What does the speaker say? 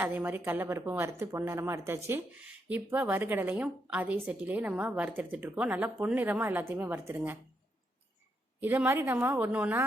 அதே மாதிரி கடலப்பருப்பும் வறுத்து பொன்னிறமாக எடுத்தாச்சு. இப்போ வறுகடலையும் அதே சட்டிலேயே நம்ம வறுத்து எடுத்துகிட்டு இருக்கோம். நல்லா பொன்னிறமாக எல்லாத்தையுமே வறுத்துடுங்க. இதை மாதிரி நம்ம ஒன்று ஒன்றா.